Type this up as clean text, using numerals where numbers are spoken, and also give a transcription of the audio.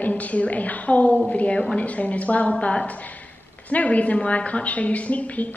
Into a whole video on its own as well, but there's no reason why I can't show you sneak peeks.